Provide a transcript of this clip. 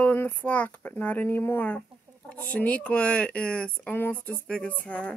In the flock, but not anymore. Shaniqua is almost as big as her.